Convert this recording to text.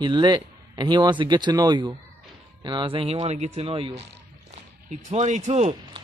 He lit and he wants to get to know you. You know what I'm saying? He want to get to know you. He's 22.